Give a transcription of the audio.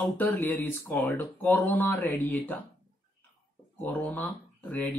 Outer layer is called corona radiata. Corona radiata.